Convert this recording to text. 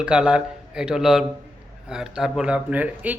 Colour, এটা হলো। আর তারপরে আপনার এই।